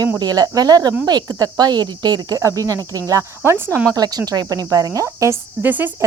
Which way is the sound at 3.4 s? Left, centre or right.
Right.